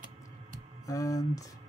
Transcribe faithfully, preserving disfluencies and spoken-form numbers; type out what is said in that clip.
And